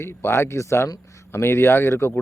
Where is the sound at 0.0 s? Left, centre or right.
Left.